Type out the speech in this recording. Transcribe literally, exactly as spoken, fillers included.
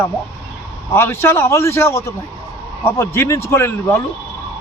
ఆ విషయాలు అమలు దిశగా పోతున్నాయి. పాపం జీర్ణించుకోలేని వాళ్ళు.